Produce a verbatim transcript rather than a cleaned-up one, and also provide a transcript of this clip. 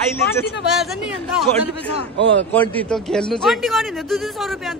अहिले चाहिँ कन्टी त भइहाल्छ नि अन्त, हजार रुपियाँ छ। अँ कन्टी त खेल्नु चाहिँ कन्टी गर्ने भने दुई दुई सौ रुपियाँ।